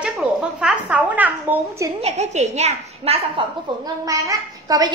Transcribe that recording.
Chất lụa Vân Pháp 6549 nha các chị nha. Mã sản phẩm của Phượng Ngân mang á. Còn bây